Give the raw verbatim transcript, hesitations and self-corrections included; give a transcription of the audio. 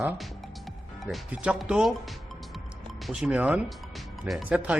네, 뒤쪽도 보시면 네, 세타.